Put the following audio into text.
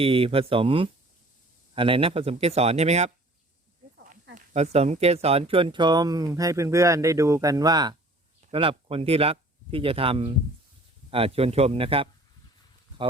ผสม อะไรนะผสมเกสรใช่ไหมครับ เกสรค่ะ ผสมเกสรชวนชมให้เพื่อนๆได้ดูกันว่า สำหรับคนที่รักที่จะทำชวนชมนะครับ เขา